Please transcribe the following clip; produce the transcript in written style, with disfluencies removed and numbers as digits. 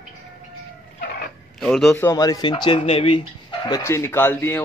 और दोस्तों हमारी फिंचेज ने भी बच्चे निकाल दिए हैं।